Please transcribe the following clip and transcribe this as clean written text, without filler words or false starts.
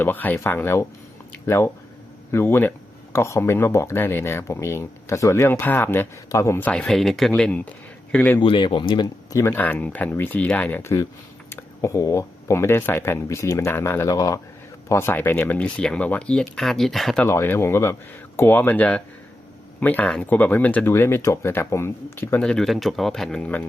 ว่าใครฟังแล้วรู้เนี่ยก็คอมเมนต์มาบอกได้เลยนะผมเอง แต่ส่วนเรื่องภาพเนี่ยตอนผมใส่ไปในเครื่องเล่น Blu-ray ผมที่มันอ่านแผ่น VCD ได้เนี่ยคือ โอ้โห ผมไม่ได้ใส่แผ่น VCD มานานมากแล้วแล้วก็พอใส่ไปเนี่ยมันมีเสียงแบบว่าเอียดอาดเอียดอาดตลอดเลยนะผมก็แบบกลัวมันจะ ไม่อ่านกลัวแบบเฮ้ยมันจะดูได้ไม่จบนะแต่ผมคิดว่าน่าจะดูได้จบเพราะว่าแผ่นมัน